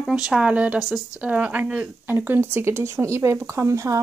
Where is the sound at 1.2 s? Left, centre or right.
Centre.